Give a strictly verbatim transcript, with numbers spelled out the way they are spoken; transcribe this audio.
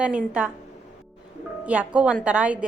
ನಿಂತ. ಯಾಕೋ ಒಂಥರಾ ಇದೆ.